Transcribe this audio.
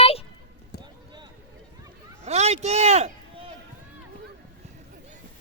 Грайте!